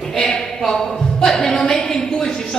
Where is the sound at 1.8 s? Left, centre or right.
Centre.